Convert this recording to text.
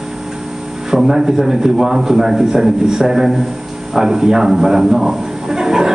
From 1971 to 1977, I look young, but I'm not.